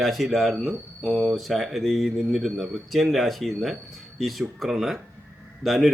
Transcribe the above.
രാശിയിലായിരുന്നു ഇത് ഈ നിന്നിരുന്നത്. വൃശ്ചികൻ രാശിയിൽ നിന്ന് ഈ ശുക്രന് ധനു.